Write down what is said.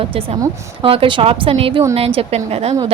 వచ్చేసాము. అక్కడ షాప్స్ అనేవి ఉన్నాయని చెప్పాను కదా.